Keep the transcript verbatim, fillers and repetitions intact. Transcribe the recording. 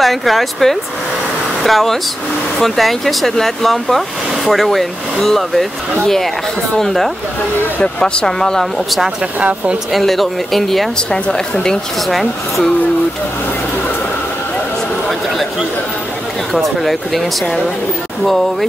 Bij een kruispunt. Trouwens, fonteintjes, het ledlampen. For the win. Love it. Yeah, gevonden. De Pasar Malam op zaterdagavond in Little India. Schijnt wel echt een dingetje te zijn. Food. Kijk wat voor leuke dingen ze hebben. Wow, weet